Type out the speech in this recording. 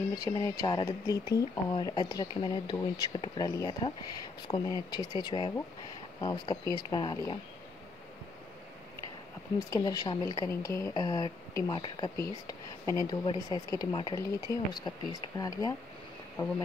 मिर्चें मैंने 4 अदद ली थी और अदरक के मैंने 2 इंच का टुकड़ा लिया था, उसको मैंने अच्छे से जो है वो उसका पेस्ट बना लिया। अब हम इसके अंदर शामिल करेंगे टमाटर का पेस्ट। मैंने 2 बड़े साइज़ के टमाटर लिए थे और उसका पेस्ट बना लिया और वो।